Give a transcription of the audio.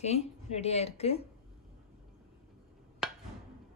Okay, ready ஆயிருக்கு.